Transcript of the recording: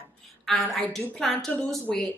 And I do plan to lose weight.